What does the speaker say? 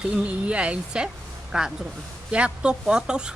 নিয়ে আইসে কাজল এত কত।